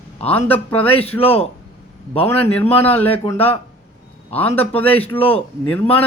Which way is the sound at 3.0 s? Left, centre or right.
Centre.